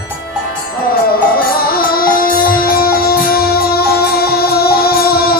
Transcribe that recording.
(no speech)